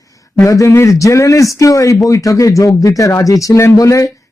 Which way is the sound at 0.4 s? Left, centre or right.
Left.